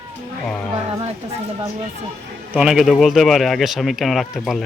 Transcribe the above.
ও, বা আমার একটা ছেলে বাবু আছে। তো অনেকে তো বলতে পারে আগের স্বামী কেন রাখতে পারলেন।